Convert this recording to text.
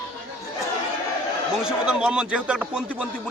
বংশীবদন বর্মন যেহেতু একটা পন্থী।